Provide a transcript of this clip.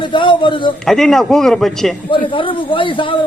தேவைப்படுது. அது என்ன கூக்குற பட்சி? ஒரு கருப்பு கோழி சாவர.